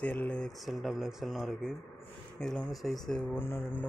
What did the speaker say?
L, XL, double எக்ஸ்எல்னு இருக்குது. இதில் வந்து சைஸு 1, 2.